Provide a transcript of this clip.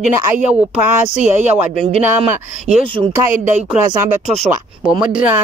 Ayɛ wo paa sɛ yɛyɛ w'adwendwene ama Yesu nkae da yi koraa san bɛto so a, bɔ mmɔden.